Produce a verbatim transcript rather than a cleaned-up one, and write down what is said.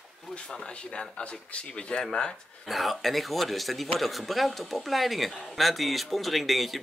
Hoe is van als je dan, als ik zie wat jij maakt. Nou, en ik hoor dus dat die wordt ook gebruikt op opleidingen. Na die sponsoring dingetje.